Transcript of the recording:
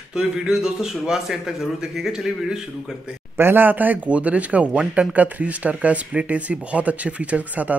तो ये वीडियो दोस्तों शुरुआत से एंड तक जरूर देखिएगा। चलिए वीडियो शुरू करते हैं। पहला आता है गोदरेज का 1 टन का 3 स्टार का स्प्लिट एसी, बहुत अच्छे फीचर के साथ।